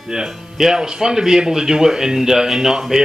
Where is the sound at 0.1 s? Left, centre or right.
Centre.